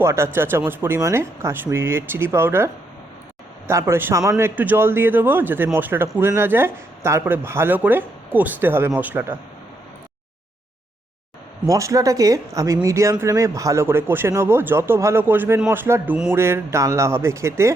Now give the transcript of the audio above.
Quarter চা চামচ পরিমাণে কাশ্মীরি red chilli powder. তারপরে সামান্য একটু জল দিয়ে দেবো যাতে মশলাটা পুড়ে না যায়। তারপরে ভালো করে কষতে হবে মশলাটা। মশলাটাকে আমি মিডিয়াম ফ্লেমে ভালো করে কষে নেবো। যত ভালো কষবেন মশলা, ডুমুরের ডালনা হবে খেতে।